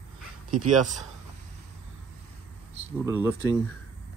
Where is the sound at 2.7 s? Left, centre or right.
Centre.